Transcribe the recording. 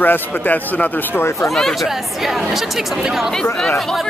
Dress, but that's another story for another day. Dress, yeah. I should take something off. It's better.